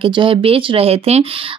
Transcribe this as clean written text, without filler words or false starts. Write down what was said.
के जो है बेच रहे थे।